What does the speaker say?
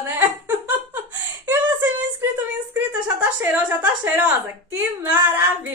Né? E você, meu inscrito, minha inscrita, já tá cheirosa, já tá cheirosa? Que maravilha!